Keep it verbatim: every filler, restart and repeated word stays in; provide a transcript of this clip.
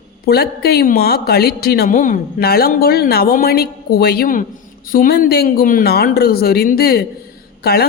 புலக்கைமா களிற்றினமும் நலங்கொள் நவமணிக் குவையும் சுமந்தெங்கும் நான்று சொரிந்து.